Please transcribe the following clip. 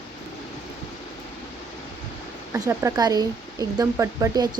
अशा प्रकारे एकदम पटपट याची.